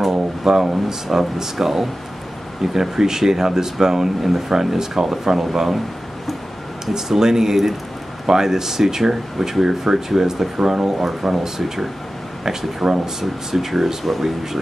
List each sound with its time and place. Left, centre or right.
0.5 s speech: centre
6.9 s speech: centre
11.0 s speech: centre
13.2 s speech: centre
14.0 s speech: centre